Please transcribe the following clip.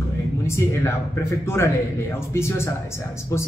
El municipio, la prefectura le auspició esa